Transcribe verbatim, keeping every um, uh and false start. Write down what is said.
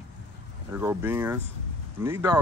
There go Benz. And these dogs.